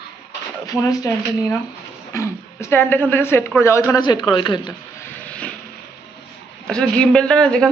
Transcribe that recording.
ফোনের স্ট্যান্ডটা নিয়ে নাও, স্ট্যান্ড এখান থেকে সেট করে যাও, ওইখানে সেট করো ওইখানটা। আসলে গিম্বেলটা না যেখানে।